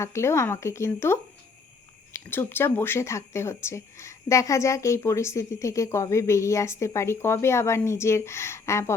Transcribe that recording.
থাকলেও আমাকে কিন্তু চুপচাপ বসে থাকতে হচ্ছে। দেখা যাক এই পরিস্থিতি থেকে কবে বেরিয়ে আসতে পারি, কবে আবার নিজের।